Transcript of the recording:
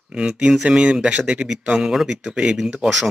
3 semi ব্যাসার্ধে একটি বৃত্ত অঙ্কন করো, বৃত্ত এই বিন্দু স্পর্শ।